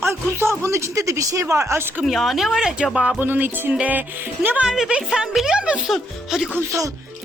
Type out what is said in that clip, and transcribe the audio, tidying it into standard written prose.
Ay Kumsal, bunun içinde de bir şey var aşkım ya. Ne var acaba bunun içinde? Ne var bebek, sen biliyor musun? Hadi Kumsal.